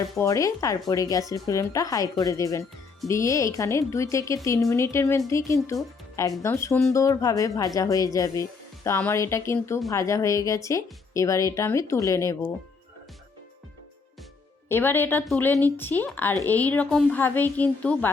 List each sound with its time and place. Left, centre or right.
0.0 s speech: centre
14.7 s a woman's voice: centre